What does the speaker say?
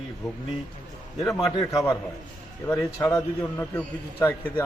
ঘুগনি, যেটা মাঠের খাবার হয়। এবার এছাড়া যদি অন্য কেউ কিছু চায় খেতে।